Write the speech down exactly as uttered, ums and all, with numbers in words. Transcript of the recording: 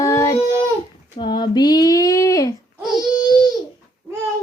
Bobby.